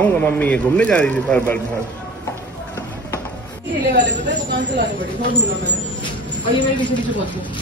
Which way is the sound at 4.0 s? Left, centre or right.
Right.